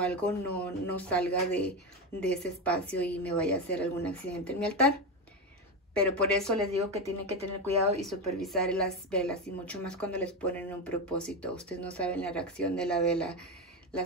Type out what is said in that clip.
Algo no salga de ese espacio y me vaya a hacer algún accidente en mi altar. Pero por eso les digo que tienen que tener cuidado y supervisar las velas, y mucho más cuando les ponen un propósito. Ustedes no saben la reacción de la vela. Las